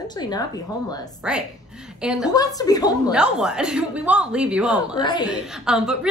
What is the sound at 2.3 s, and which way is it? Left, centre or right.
Speech, centre.